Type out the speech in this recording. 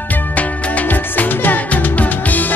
Banyak sudah nama.